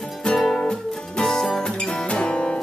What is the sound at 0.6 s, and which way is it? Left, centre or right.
Music, centre.